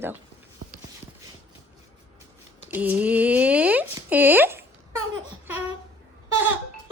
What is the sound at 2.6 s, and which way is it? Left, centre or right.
Speech, centre.